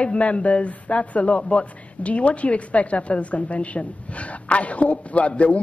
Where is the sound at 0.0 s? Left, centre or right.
Left.